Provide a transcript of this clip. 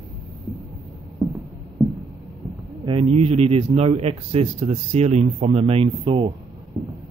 And usually there's no access to the ceiling from the main floor.